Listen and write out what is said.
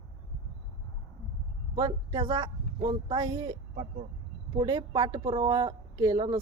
पण त्याचा कोणताही पुढे पाठपुरावा केला.